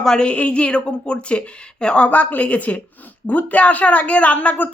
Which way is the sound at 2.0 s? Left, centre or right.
Left.